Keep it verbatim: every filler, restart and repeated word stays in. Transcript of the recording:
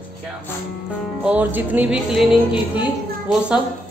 और जितनी भी क्लीनिंग की थी वो सब।